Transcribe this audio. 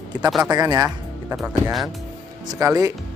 Kita praktekkan ya, kita praktekkan. Sekali.